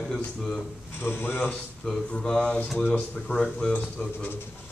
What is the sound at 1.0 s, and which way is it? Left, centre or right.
Speech, left.